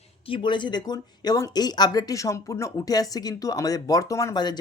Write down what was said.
কি বলেছে দেখুন, এবং এই আপডেটটি সম্পূর্ণ উঠে আসছে কিন্তু আমাদের বর্তমান বাজার।